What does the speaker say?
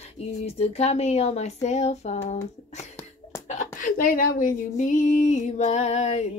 You used to call me on my cell phone. Late night when you need my.